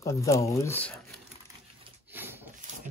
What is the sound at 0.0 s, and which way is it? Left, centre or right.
Speech, centre.